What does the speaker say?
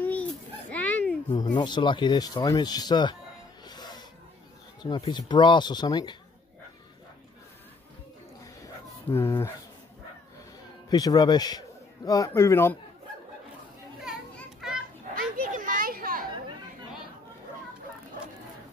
Oh, not so lucky this time. It's just a, I don't know, a piece of brass or something. Piece of rubbish. All right, moving on. I'm digging my hole.